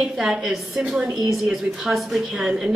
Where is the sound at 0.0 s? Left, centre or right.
Centre.